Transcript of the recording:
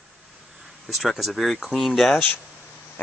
This truck has a very clean dash.